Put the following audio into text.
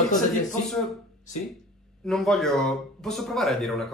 Senti, posso... Sì? Non voglio... Posso provare a dire una cosa?